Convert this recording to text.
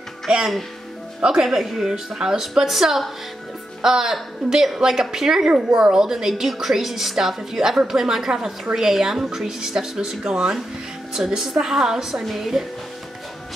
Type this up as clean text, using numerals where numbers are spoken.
And okay, but here's the house. But so, they like appear in your world and they do crazy stuff. If you ever play Minecraft at 3 a.m., crazy stuff's supposed to go on. So this is the house I made.